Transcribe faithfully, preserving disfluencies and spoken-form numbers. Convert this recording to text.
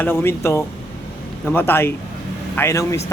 Lang huminto, namatay, ayaw nang umista.